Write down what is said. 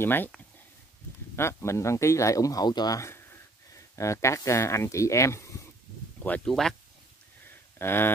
Gì mấy đó, mình đăng ký lại ủng hộ cho các anh chị em và chú bác.